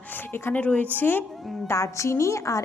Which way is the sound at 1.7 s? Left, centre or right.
Left.